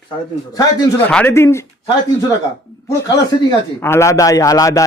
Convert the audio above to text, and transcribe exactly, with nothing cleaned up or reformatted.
সাড়ে তিনশো টাকা। সাড়ে তিন। সাড়ে তিনশো টাকা, পুরো কালার সেটিং আছে। আলাদাই আলাদা।